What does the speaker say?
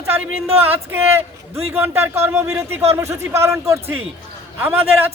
কর্মচারীবৃন্দ আজকে 2 ঘন্টার কর্মবিরতি কর্মসূচি পালন করছি। আমাদের।